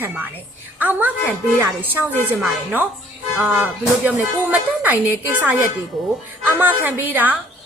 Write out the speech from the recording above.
ခံပါနဲ့။အာမခံပေးတာတွေရှောင်စေချင်ပါတယ်နော်အာဘယ်လိုပြောမလဲကိုမတတ်နိုင်တဲ့ကိစ္စရပ်တွေကိုအာမခံပေးတာ။